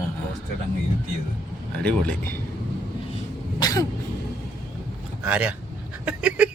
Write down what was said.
Poster അങ്ങ് ഇരുത്തിയത്. അടിപൊളി. ആരാ?